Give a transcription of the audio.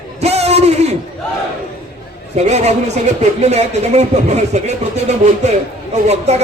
जय OBC. सगळ्या बाजूने सगळे पेटलेले आहेत, त्याच्यामुळे सगळे प्रत्येक बोलतोय. वक्ता.